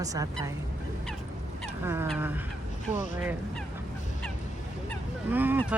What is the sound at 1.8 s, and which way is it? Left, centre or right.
Speech, centre.